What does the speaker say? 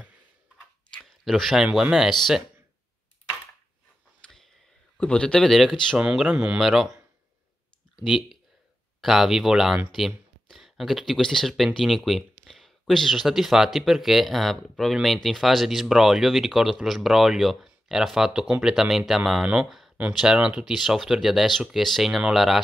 dello Shine VMS. Qui potete vedere che ci sono un gran numero di cavi volanti, anche tutti questi serpentini qui. Questi sono stati fatti perché probabilmente in fase di sbroglio, vi ricordo che lo sbroglio era fatto completamente a mano, non c'erano tutti i software di adesso che segnano la.